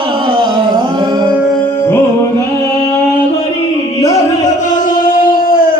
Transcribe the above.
Godavari. Narmada.